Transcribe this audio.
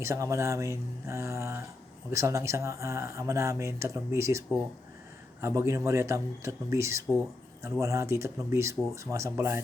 Isang ama namin, magdasal ng isang ama namin, tatlong beses po. Aba Ginoong Maria, tatlong beses po. Luwalhati, tatlong beses po. Sumasampalataya.